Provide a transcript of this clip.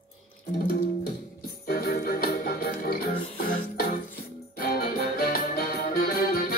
(no speech)